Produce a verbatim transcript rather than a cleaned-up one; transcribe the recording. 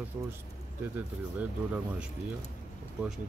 Rreth orës tetë e tridhjetë dola nga shtëpia, po është një.